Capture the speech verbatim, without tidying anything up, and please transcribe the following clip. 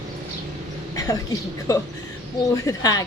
เอากินก็หมูทา